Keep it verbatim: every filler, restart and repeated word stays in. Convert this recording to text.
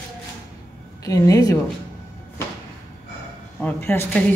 କିଏ ନେଇଯିବ? ଅଭ୍ୟାସଟା।